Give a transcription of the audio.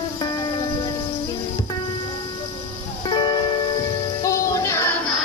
Una.